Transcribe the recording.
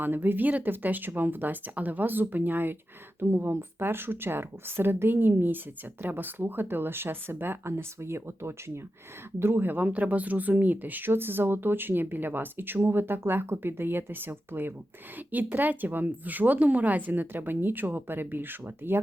Ви вірите в те, що вам вдасться, але вас зупиняють. Тому вам в першу чергу, в середині місяця, треба слухати лише себе, а не своє оточення. Друге, вам треба зрозуміти, що це за оточення біля вас і чому ви так легко піддаєтеся впливу. І третє, вам в жодному разі не треба нічого перебільшувати. Як